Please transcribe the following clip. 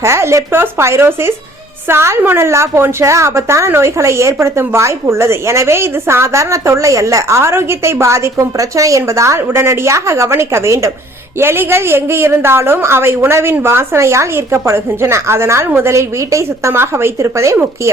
Leptospirosis, salmonella போன்ற ஆபத்தான நோய்களை ஏற்படுத்தும் வாய்ப்பு உள்ளது. எனவே இது சாதாரண தொல்லை அல்ல, ஆரோக்கியத்தை பாதிக்கும் பிரச்சனை என்பதால் உடனடியாக கவனிக்க வேண்டும். எலிகள் எங்கு இருந்தாலும் அவை உணவின் வாசனையால் ஈர்க்கப்படுகின்றன. அதனால் முதலில் வீட்டை சுத்தமாக வைத்திருப்பதே முக்கியம்.